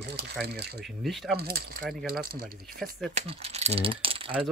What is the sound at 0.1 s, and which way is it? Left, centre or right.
Speech, right.